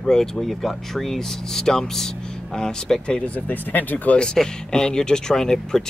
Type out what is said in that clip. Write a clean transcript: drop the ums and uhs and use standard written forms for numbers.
Roads where you've got trees, stumps, spectators if they stand too close, and you're just trying to protect.